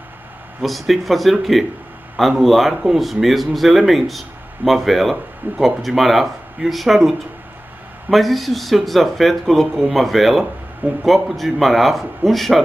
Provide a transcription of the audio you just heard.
Você tem que fazer o quê? Anular com os mesmos elementos: uma vela, um copo de marafo e um charuto. Mas e se o seu desafeto colocou uma vela, um copo de marafo, um charuto?